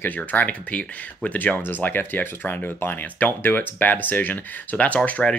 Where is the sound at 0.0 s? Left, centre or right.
Left.